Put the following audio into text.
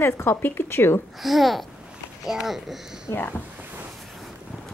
It's called Pikachu. Yeah. Yeah.